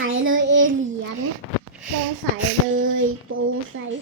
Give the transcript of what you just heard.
เลยเอเหรียญโปร่งใสเลยโปร่งใส